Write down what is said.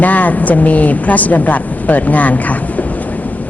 นาถจะมีพระราชดำรัสเปิดงานค่ะ